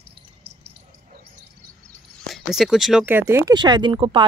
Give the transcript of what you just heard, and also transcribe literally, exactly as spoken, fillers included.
वैसे कुछ लोग कहते हैं कि शायद इनको पाल।